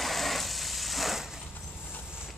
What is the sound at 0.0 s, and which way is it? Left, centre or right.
Sewing machine, centre.